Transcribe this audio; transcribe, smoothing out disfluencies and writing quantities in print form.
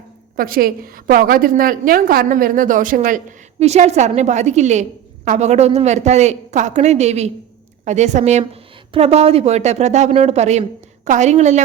പക്ഷേ പോകാതിരുന്നാൽ ഞാൻ കാരണം വരുന്ന ദോഷങ്ങൾ വിശാൽ സാറിനെ ബാധിക്കില്ലേ? അപകടമൊന്നും വരുത്താതെ കാക്കണേ ദേവി. അതേസമയം പ്രഭാവതി പോയിട്ട് പ്രതാപനോട് പറയും, കാര്യങ്ങളെല്ലാം.